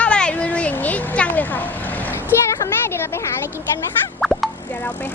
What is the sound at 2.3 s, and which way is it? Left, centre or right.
Speech, left.